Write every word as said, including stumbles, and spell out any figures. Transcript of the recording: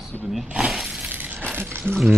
Souvenir.